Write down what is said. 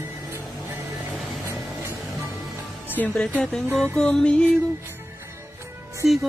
Siempre te tengo conmigo, sigo.